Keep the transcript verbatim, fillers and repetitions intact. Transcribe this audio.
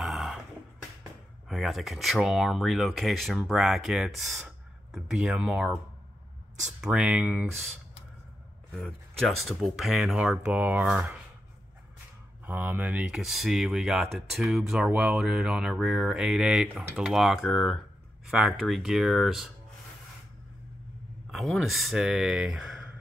Uh, we got the control arm relocation brackets, the B M R springs, the adjustable panhard bar. Um, and you can see we got the tubes are welded on the rear eight eight, the locker, factory gears. I wanna say